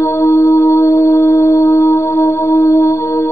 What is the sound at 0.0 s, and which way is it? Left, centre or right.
Music, left.